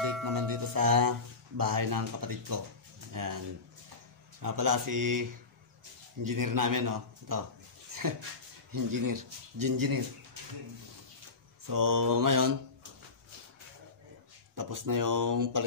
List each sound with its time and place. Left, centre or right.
0.0 s music: right
1.6 s speech: right
8.7 s speech: right
11.6 s speech: right
14.5 s speech: right